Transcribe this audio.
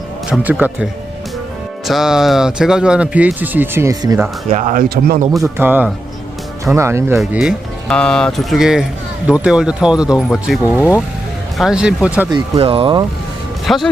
점집 같아. 자, 제가 좋아하는 BHC 2층에 있습니다. 야, 이 전망 너무 좋다. 장난 아닙니다, 여기. 아, 저쪽에 롯데월드 타워도 너무 멋지고 한신포차도 있고요. 사실.